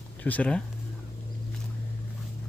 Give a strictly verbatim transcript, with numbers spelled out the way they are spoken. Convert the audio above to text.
చూసారా?